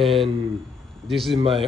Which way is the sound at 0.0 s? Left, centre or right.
Centre.